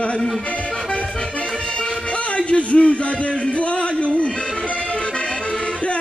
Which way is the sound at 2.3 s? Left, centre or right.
Left.